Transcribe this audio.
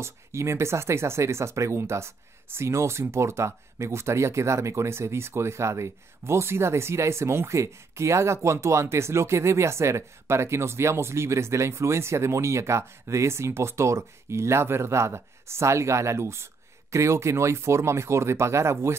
Y me empezasteis a hacer esas preguntas. Si no os importa, me gustaría quedarme con ese disco de jade. Vos id a decir a ese monje que haga cuanto antes lo que debe hacer para que nos veamos libres de la influencia demoníaca de ese impostor y la verdad salga a la luz. Creo que no hay forma mejor de pagar a vuestra